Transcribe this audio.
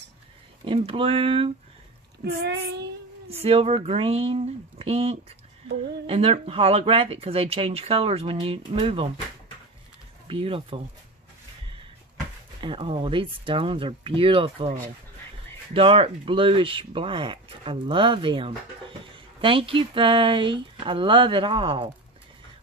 In blue, green, silver, green, pink. Blue. And they're holographic because they change colors when you move them. Beautiful. And oh, these stones are beautiful. Dark bluish black. I love them. Thank you, Faye. I love it all.